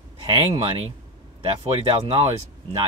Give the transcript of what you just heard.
Paying money, that $40,000 not